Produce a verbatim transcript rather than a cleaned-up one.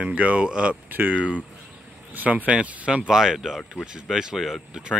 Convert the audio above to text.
And go up to some fancy, some viaduct, which is basically a, the train.